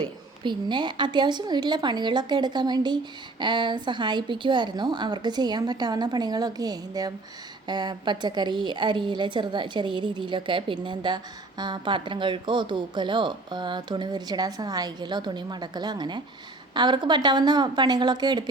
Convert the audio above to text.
പിന്നെ അത്യാവശ്യം വീട്ടിലെ പണികളൊക്കെ എടുക്കാൻ വേണ്ടി സഹായിപ്പിക്കുമായിരുന്നു. അവർക്ക് ചെയ്യാൻ പറ്റാവുന്ന പണികളൊക്കെ, ഇത് പച്ചക്കറി അരിയിൽ ചെറിയ രീതിയിലൊക്കെ, പിന്നെ എന്താ പാത്രം കഴുകോ തൂക്കലോ തുണി വിരിച്ചിടാൻ സഹായിക്കലോ തുണി മടക്കലോ, അങ്ങനെ അവർക്ക് പറ്റാവുന്ന പണികളൊക്കെ.